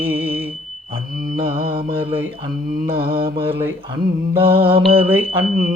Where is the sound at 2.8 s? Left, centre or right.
Right.